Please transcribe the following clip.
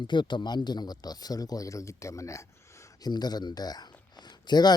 컴퓨터 만지는 것도 설고 이러기 때문에 힘들었는데, 제가.